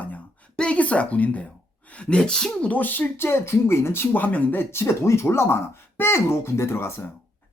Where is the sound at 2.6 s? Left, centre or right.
Left.